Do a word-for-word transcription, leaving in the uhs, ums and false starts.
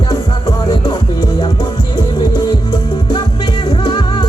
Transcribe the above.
ยังสักคอได้น้องปีอยากพบชีวิตกับแม่หา